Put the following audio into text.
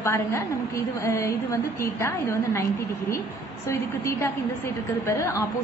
பாருங்க, நமக்கு இது வந்து தீட்டா, இது வந்து 90 டிகிரி. ஸோ இதுக்கு தீட்டாக்கு இந்த சைடு இருக்கிறது பேரு.